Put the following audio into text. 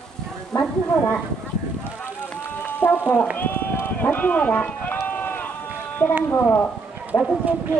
松原、ショート、松原、背番号69。